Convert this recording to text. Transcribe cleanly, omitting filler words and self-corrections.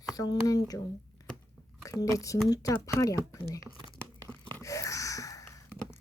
썩는 중. 근데 진짜 팔이 아프네.